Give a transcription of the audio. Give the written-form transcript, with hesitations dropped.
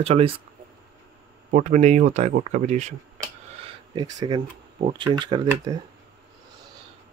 चलो इस पोर्ट में नहीं होता है कोड का वेरिएशन। एक second, port change कर देते हैं।